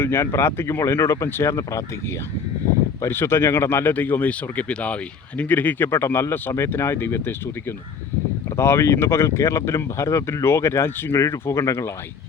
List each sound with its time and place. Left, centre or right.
0.0 s speech: left
3.0 s speech: left
8.4 s speech: left